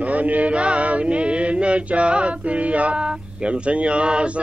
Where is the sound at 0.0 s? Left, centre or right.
Right.